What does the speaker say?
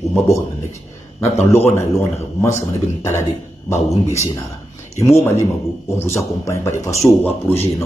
Wo ma bɔxi na ki. Na tan lɔxɔ na lɔxɔ na, wo man sigama na birin talade ba won gbe se na ra. E mu wo malima go, on vous accompagne pas, e fa so wo xa projet na.